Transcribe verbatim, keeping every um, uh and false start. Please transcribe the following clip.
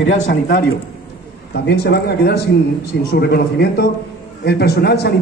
Sanitario. También se van a quedar sin, sin su reconocimiento el personal sanitario.